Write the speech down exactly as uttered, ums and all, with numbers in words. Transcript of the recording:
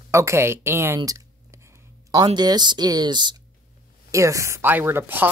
Okay, and on this is if I were to pop.